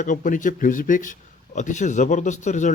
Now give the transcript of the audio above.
कंपनीचे फ्युझिफिक्स अतिशय जबरदस्त रिझल्ट.